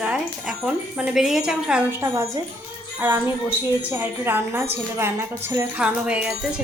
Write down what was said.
প্রায় এখন মানে বেরিয়ে গেছে, এখন 10:30 বাজে। আর আমি বসিয়েছি আর একটু রান্না, ছেলে বায়না করে, ছেলের খাওয়ানো হয়ে গেছে।